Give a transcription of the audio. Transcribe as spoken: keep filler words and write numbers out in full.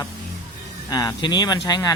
อ่า ทีนี้มันใช้งาน